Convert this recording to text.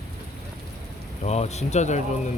야, 진짜 잘 줬는데.